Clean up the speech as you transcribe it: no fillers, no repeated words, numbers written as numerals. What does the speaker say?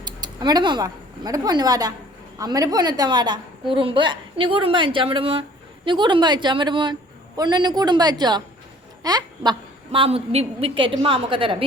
അമ്മയുടെ മോൻ വാ, അമ്മയുടെ പൊന്ന് വാടാ, അമ്മയുടെ പൊന്നെത്താൻ വാടാ. കുറുമ്പ് നീ കുറുമ്പ് വാങ്ങിച്ചോ അമ്മയുടെ മോൻ? നീ കുറുമ്പ് വായിച്ചോ അമ്മയുടെ മോൻ? പൊണ്ണിന് കുറുമ്പ് വായിച്ചോ? ഏ വാ, മാമു ബിക്കറ്റും മാമൊക്കെ തരാം.